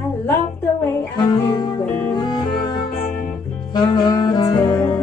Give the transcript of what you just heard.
I love the way I feel when we kiss. It's